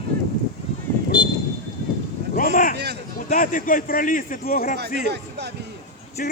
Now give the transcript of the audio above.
Рома, куди ти хоч проліз, двох гравців? Давай, сюда беги. Чи